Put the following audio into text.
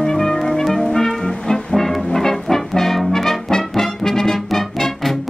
(no speech)